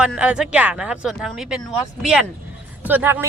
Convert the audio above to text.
อะไรสักอย่างนะครับ ส่วนทางนี้เป็นวอสเบียน ส่วนทางนี้